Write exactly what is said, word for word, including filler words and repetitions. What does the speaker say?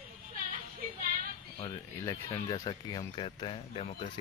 और इलेक्शन जैसा कि हम कहते हैं डेमोक्रेसी।